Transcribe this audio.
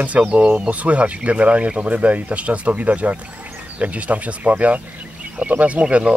Bo słychać generalnie tą rybę i też często widać, jak gdzieś tam się spławia. Natomiast mówię, no,